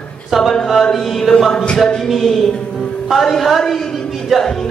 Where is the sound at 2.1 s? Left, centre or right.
Centre.